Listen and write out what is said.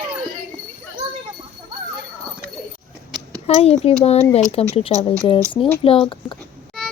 Hi everyone, welcome to Travel Girls new vlog.